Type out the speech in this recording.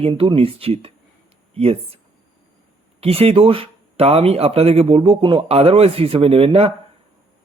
কিন্তু নিশ্চিত। ইয়েস, কী সেই দোষ তা আমি আপনাদেরকে বলবো, কোনো আদারওয়াইজ হিসেবে নেবেন না।